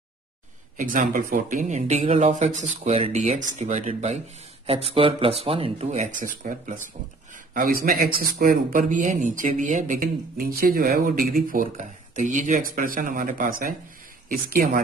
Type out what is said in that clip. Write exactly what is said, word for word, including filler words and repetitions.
Example fourteen, integral of x square d x divided by x square plus one into x square plus four. अब इसमें x square ऊपर भी है, नीचे भी है, लेकिन नीचे जो है वो डिग्री फोर का है। तो ये जो एक्सप्रेशन हमारे पास है इसकी हमारे।